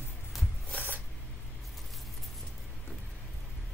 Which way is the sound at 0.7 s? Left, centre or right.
Left.